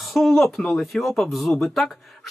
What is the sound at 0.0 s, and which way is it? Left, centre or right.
A man's voice, centre.